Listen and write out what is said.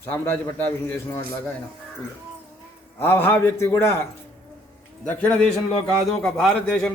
సామ్రాజ్య పట్టాభిషేకం చేసిన వాళ్ళలాగా ఆయన. ఆ మహా వ్యక్తి కూడా దక్షిణ దేశంలో కాదు, ఒక భారతదేశంలో.